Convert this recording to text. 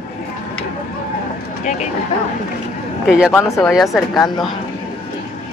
Que ya cuando se vaya acercando.